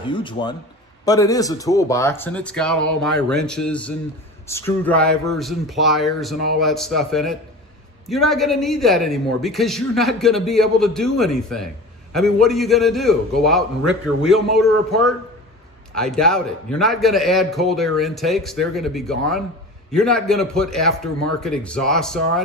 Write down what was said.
Huge one, but it is a toolbox and it's got all my wrenches and screwdrivers and pliers and all that stuff in it. You're not going to need that anymore because you're not going to be able to do anything. I mean, what are you going to do? Go out and rip your wheel motor apart? I doubt it. You're not going to add cold air intakes. They're going to be gone. You're not going to put aftermarket exhausts on.